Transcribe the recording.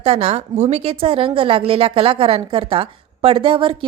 भूमिकेचा रंग लागलेल्या कलाकारांकरता पडद्यावर.